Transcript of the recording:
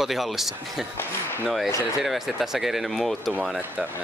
Kotihallissa? No ei se nyt hirveästi tässä kerinyt muuttumaan, että.